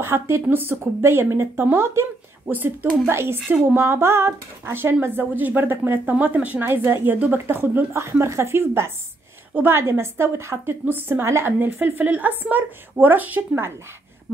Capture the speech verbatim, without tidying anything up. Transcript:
وحطيت نص كوباية من الطماطم وسبتهم بقى يستووا مع بعض عشان ما تزوديش بردك من الطماطم، عشان عايزه يا دوبك تاخد لون أحمر خفيف بس. وبعد ما استوت حطيت نص معلقه من الفلفل الأسمر ورشه ملح.